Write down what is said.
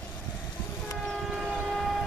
(no speech)